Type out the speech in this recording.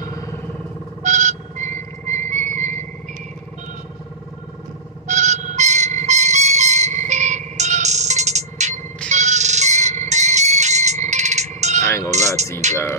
I ain't gonna lie to you guys.